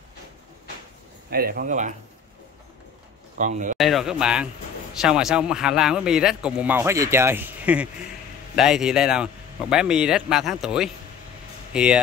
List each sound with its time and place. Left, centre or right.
1.3 s speech: right
3.3 s speech: right
3.7 s a man's voice: centre